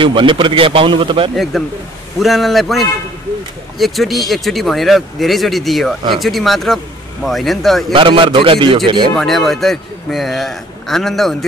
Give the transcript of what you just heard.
भन्ने प्रतिक्रिया पाउनुभयो तपाईँ? एकदम पुरानालाई पनि एकचोटि एकचोटि भनेर धेरैचोटि दियो, एकचोटि मात्र होइन नि त, बारम्बार धोका दियो दुईचोटि भने भए त आनन्द हुन्थ्यो।